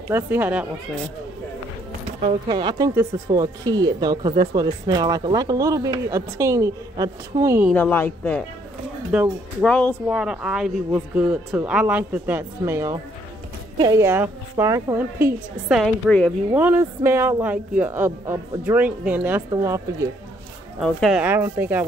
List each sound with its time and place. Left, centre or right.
0.1 s speech: centre
2.2 s speech: centre
7.7 s a woman's voice: centre
9.1 s speech: centre
9.7 s a woman's voice: centre
10.0 s speech: centre
20.8 s speech: centre